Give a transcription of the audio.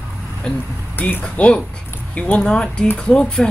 And decloak. He will not decloak fast.